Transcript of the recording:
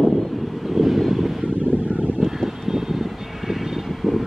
(no speech)